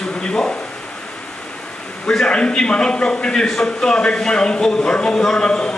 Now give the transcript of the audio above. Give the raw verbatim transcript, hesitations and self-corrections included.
শুনিব। কৈছে, আনকি মানৱ প্ৰকৃতিৰ সত্য আৱেগময় অংশও ধৰ্মবোধৰ মাজত।